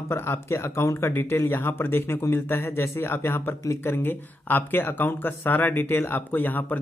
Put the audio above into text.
पर आपके अकाउंट का डिटेल यहाँ पर देखने को मिलता है। जैसे ही आप यहाँ पर क्लिक करेंगे आपके अकाउंट का सारा डिटेल आपको यहाँ पर।